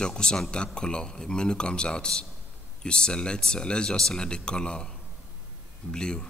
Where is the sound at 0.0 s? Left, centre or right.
Centre.